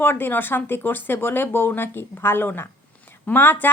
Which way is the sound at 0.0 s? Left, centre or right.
Left.